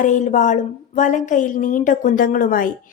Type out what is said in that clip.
അരയിൽ വാളും വലം കൈയിൽ നീണ്ട കുന്തങ്ങളുമായി.